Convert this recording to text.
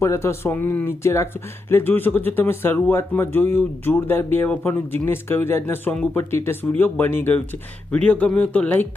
અથવા સોંગની નીચે રાખશો એટલે જોઈ શકો છો તમે, શરૂઆતમાં જોયું જોરદાર બે વફાનું જિગ્નેશ કવિરાજના સોંગ ઉપર સ્ટેટસ વિડીયો બની ગયું છે. વિડીયો ગમ્યો તો લાઈક.